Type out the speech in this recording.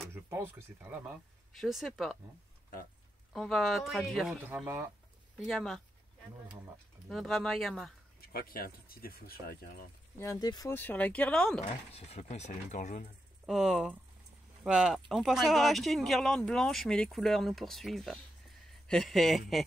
Je pense que c'est un lama. Je sais pas. Non. Ah. On va traduire. No drama. Yama. No drama. No drama Yama. Je crois qu'il y a un tout petit défaut sur la guirlande. Il y a un défaut sur la guirlande? Ouais, ce flocon il s'allume qu'en jaune. Oh. Bah, on pense avoir acheté une guirlande blanche, mais les couleurs nous poursuivent.